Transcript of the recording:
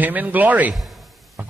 Him in glory.